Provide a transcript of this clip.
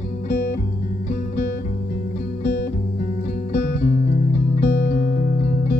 (no speech)